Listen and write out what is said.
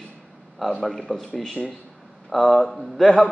or multiple species. They have